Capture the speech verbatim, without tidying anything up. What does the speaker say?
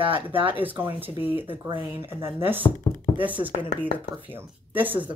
That, that is going to be the grain, and then this, this is gonna be the perfume. This is the